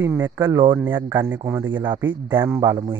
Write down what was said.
Sim එක loan එකක් ගන්නෙ කොහොමද කියලා අපි දැන් බලමු.